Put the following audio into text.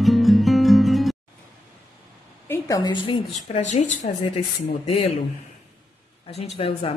Então, meus lindos, pra gente fazer esse modelo, a gente vai usar